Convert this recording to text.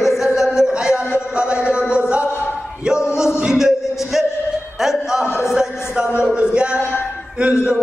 Vasallamning hayotiga qaraydigan bo'lsak, yolg'iz bir uydan chiqib, eng oxirida islomning o'ziga o'zining.